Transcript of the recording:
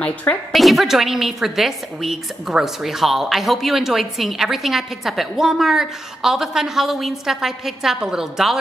My trip. Thank you for joining me for this week's grocery haul. I hope you enjoyed seeing everything I picked up at Walmart, all the fun Halloween stuff I picked up, a little dollar